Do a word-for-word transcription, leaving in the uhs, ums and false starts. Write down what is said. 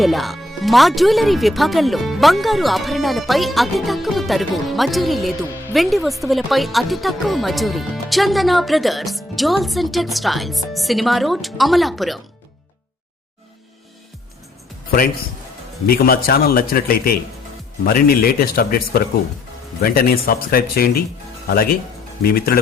మా జ్యువెలరీ విభాగంలో బంగారు ఆభరణాలపై అతి తక్కువ తరుగు, మజూరీ లేదు. వెండి వస్తువులపై అతి తక్కువ మజూరీ. చందన brothers jewels and textiles, cinema road, Amalapuram. Friends, మీకు మా ఛానల్ నచ్చినట్లయితే మరిన్ని లేటెస్ట్ అప్డేట్స్ కొరకు వెంటనే సబ్స్క్రైబ్ చేయండి. అలాగే మీ మిత్రులకు.